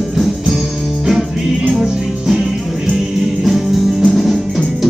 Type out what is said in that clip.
Kdo víno švýcí do víc.